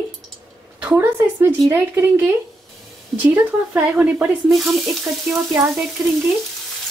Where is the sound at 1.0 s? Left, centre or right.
Right.